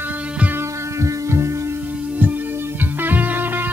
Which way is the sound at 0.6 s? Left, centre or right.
Right.